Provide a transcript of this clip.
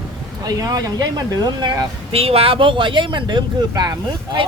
ไอ้ยออย่างใหญ่เหมือนเดิมนะ ครับ ที่ว่าบอกว่าใหญ่เหมือนเดิมคือปลาหมึกไข่